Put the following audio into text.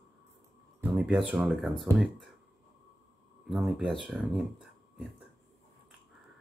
Non mi piacciono le canzonette, non mi piace niente, niente.